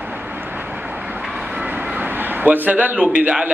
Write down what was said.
واستدلوا على.